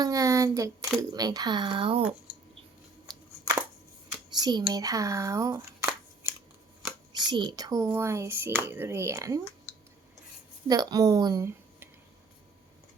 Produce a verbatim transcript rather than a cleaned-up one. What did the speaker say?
ลังงานเด็กถือไม้เท้า สี่ไม้เท้า สี่ถ้วย สี่เหรียญ The Moon.